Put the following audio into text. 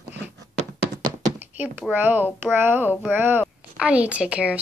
Hey, bro, bro, bro. I need to take care of